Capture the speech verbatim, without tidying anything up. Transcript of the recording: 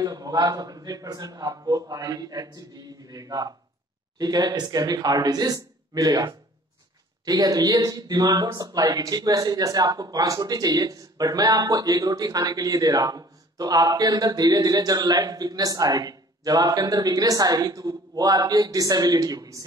कम होगा तो hundred percent आपको I H D मिलेगा, ठीक है, ischaemic heart disease मिलेगा, ठीक है। तो ये थी डिमांड और सप्लाई की। ठीक वैसे जैसे आपको पांच रोटी चाहिए बट मैं आपको एक रोटी खाने के लिए दे रहा हूं, तो आपके अंदर धीरे धीरे जनरलाइज्ड वीकनेस आएगी। जब आपके अंदर वीकनेस आएगी तो वो आपकी एक डिसेबिलिटी होगी।